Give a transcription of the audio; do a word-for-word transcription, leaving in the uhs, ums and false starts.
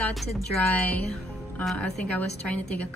Out to dry. Uh, I think I was trying to take a